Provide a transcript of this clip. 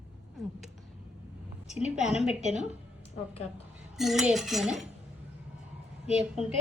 Okay. చిన్ని ప్యానం పెట్టాను. Okay అక్క. నువ్వులు వేపుతున్నాను. వేపుకుంటే.